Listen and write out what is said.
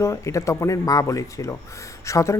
এটা তপনের মা বলেছিল। 17।